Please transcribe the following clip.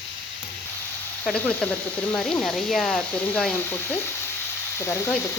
கடுகு உளுத்தம்பருப்பு திருமாறி நிறையா பெருங்காயம் போட்டு இது பாருங்க, இது.